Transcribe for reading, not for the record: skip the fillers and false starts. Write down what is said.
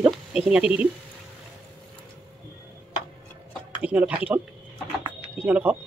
এইখিনি ইয়াতে দি দিম। এইখিনি অলপ ঢাকি থ'ম, এইখিনি অলপ হওক।